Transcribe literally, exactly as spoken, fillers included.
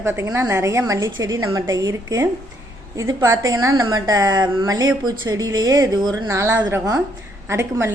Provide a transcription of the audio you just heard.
பார்த்திங்கன்னா நிறைய மல்லி செடி நம்மகிட்ட இருக்குது. இது பார்த்திங்கன்னா நம்மகிட்ட மல்லிகைப்பூ செடியிலேயே இது ஒரு நாலாவது ரகம் அடுக்கு மல்லி.